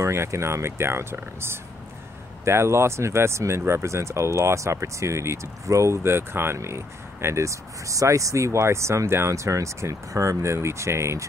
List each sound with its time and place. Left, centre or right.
0.0 s speech: right